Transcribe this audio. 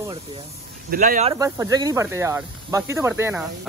दिला यार, बस फजर की नहीं पढ़ते यार, बाकी तो पढ़ते हैं ना।